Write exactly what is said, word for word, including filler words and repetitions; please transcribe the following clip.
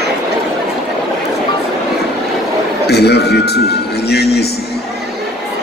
I love you too. Anyanyisi.